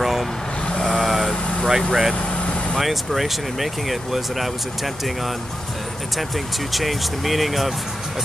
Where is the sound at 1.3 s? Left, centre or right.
Left.